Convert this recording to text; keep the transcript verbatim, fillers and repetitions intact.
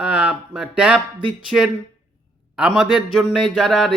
Tap দিচ্ছেন, আমাদের জন্যে যারা।